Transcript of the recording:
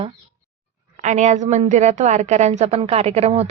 आणि आज मंदिरात वारकऱ्यांचा पण कार्यक्रम होता.